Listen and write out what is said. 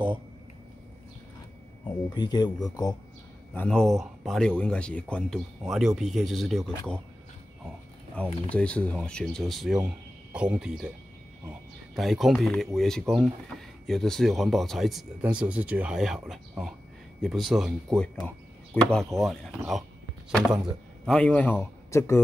钩，5 PK 5个钩，然后865应该是宽度，啊6 PK 就是6个钩，哦，然后我们这一次选择使用空体的，哦，但是空体有的是讲有的是有环保材质的，但是我是觉得还好啦，哦，也不是说很贵哦，几百块啊。好，先放着。然后因为这个。